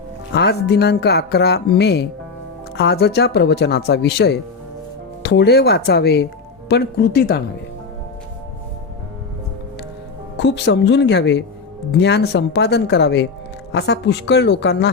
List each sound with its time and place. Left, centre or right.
0.3 s speech: left
10.3 s speech: left